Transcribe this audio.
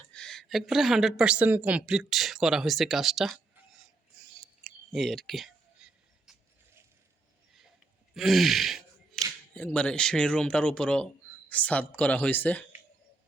একবারে 100% কমপ্লিট করা হয়েছে কাজটা, এই আর কি। একবারে সিঁড়ির রুমটার উপরও ছাদ করা হয়েছে।